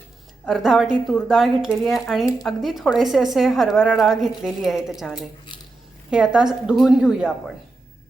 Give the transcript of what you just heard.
अर्धा वाटी तूर डाळ घेतलेली आहे आणि अगदी थोडेसे असे हरभरा डाळ घेतलेली आहे त्याच्यामध्ये. हे आता धुवून घेऊया आपण.